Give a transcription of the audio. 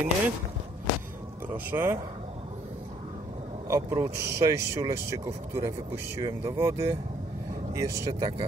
Proszę. Oprócz 6 leszczyków, które wypuściłem do wody, jeszcze taka.